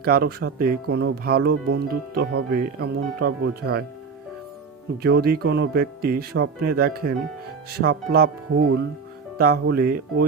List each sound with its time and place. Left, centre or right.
0.0 s speech: right
5.0 s speech: right